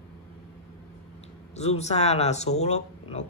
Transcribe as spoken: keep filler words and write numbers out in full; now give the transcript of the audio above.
Zoom xa là số nó nó.